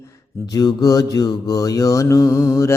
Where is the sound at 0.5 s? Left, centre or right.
Left.